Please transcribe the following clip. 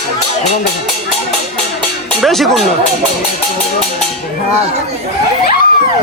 বেশি কোন না।